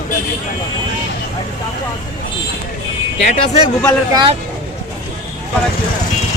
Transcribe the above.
Cat আছে, গোপালের cat.